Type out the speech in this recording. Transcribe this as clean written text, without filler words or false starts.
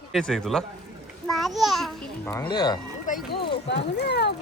हेच आहे तुला बांगड्या.